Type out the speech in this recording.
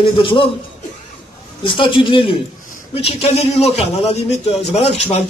I d-iṭleb le statut de l'élu. Mačči kan l'élu local, à la limite, zemreɣ ad kecmeɣ.